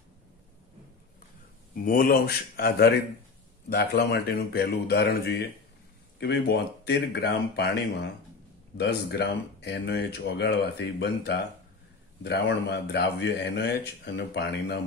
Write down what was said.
mall અંશ આધારિત દાખલા માટેનું પહેલું ઉદાહરણ જોઈએ કે ભાઈ, 72 ગ્રામ પાણીમાં 10 ગ્રામ NaOH ઓગાળવાથી બનતા દ્રાવણમાં દ્રાવ્ય NaOH અને પાણીના